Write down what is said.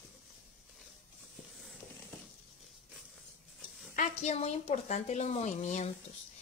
Aquí es muy importante los movimientos.